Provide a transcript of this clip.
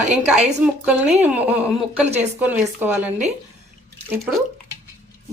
ఇంకా ఐస్ ముక్కల్ని ముక్కలు చేసుకొని వేసుకోవాలండి. ఇప్పుడు.